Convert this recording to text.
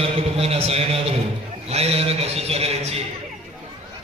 కుటుంబాన్ని సాయినాథుడు ఆయురారోగ్య ఐశ్వర్యాలు ఇచ్చి.